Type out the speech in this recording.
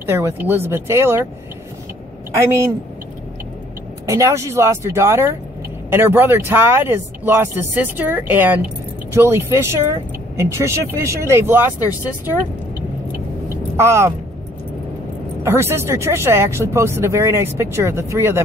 There with Elizabeth Taylor. I mean, and now she's lost her daughter, and her brother Todd has lost his sister, and Joely Fisher and Trisha Fisher, they've lost their sister. Her sister Trisha actually posted a very nice picture of the three of them.